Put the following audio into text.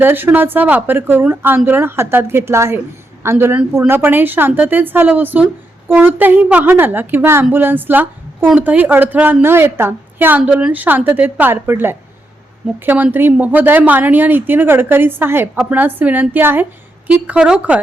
निदर्शनाचा वापर करून आंदोलन हातात घेतलं आहे. आंदोलन पूर्णपणे शांततेत झालं असून कोणत्याही वाहनाला किंवा ॲम्ब्युलन्सला कोणताही अडथळा न येता हे आंदोलन शांततेत पार पडलंय. मुख्यमंत्री महोदय माननीय नितीन गडकरी साहेब, आपणास विनंती आहे की खरोखर.